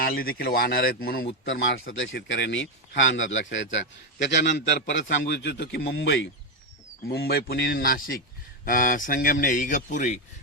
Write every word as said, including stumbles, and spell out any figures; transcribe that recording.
नाले देखील वाहणार आहेत, म्हणून उत्तर महाराष्ट्रातल्या शेतकऱ्यांनी हा अंदाज लक्षात घ्यायचा. त्याच्यानंतर परत सांगू इच्छितो की मुंबई मुंबई पुणे, नाशिक, अं, संगमनेर, इगतपुरी.